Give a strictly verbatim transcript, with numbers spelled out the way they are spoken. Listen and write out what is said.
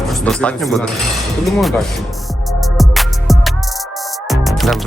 Достатньо буде? Я думаю, так. Йдемо.